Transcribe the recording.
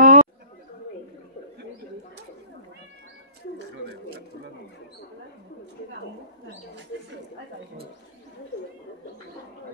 그러네요. 딱 골라놓네요.